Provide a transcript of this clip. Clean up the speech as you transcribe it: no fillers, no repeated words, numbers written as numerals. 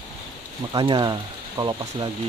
Makanya kalau pas lagi